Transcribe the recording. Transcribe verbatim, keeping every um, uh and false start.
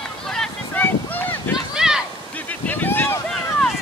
Vite, vite, vite, vite.